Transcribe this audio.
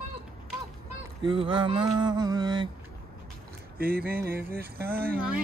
You are my only, even if it's kind.